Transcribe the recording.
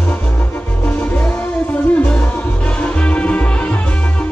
Esta es bien buena.